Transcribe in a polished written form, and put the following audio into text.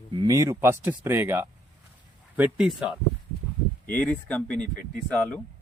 మీరు first స్ప్రేగా ఫెర్టిసాల్, Aries company ఫెర్టిసాలు.